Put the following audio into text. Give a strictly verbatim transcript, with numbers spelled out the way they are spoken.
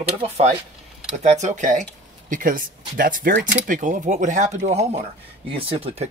Bit of a fight, but that's okay, because that's very typical of what would happen to a homeowner. You can simply pick